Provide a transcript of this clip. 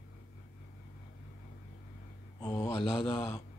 او علیحدہ۔